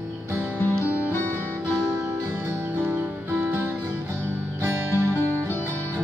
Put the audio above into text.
(no speech)